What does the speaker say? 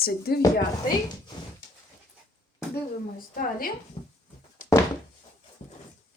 39. Дивимось далі.